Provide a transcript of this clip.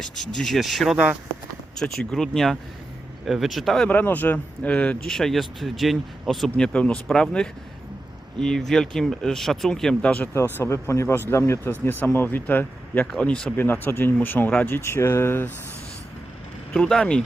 Dziś jest środa, 3 grudnia. Wyczytałem rano, że dzisiaj jest Dzień Osób Niepełnosprawnych i wielkim szacunkiem darzę te osoby, ponieważ dla mnie to jest niesamowite, jak oni sobie na co dzień muszą radzić z trudami.